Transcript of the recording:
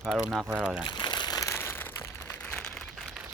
કાળો નાખો હેરો.